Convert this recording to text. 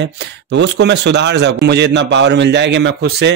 तो उसको मैं सुधार सकूँ, मुझे इतना पावर मिल जाए कि मैं खुद से।